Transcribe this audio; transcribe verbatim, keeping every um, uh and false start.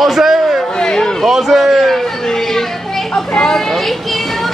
Jose! Jose! Okay, thank you.